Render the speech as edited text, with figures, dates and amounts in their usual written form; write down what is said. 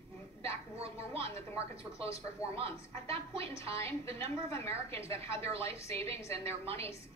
Back World War I, that the markets were closed for 4 months. At that point in time, the number of Americans that had their life savings and their money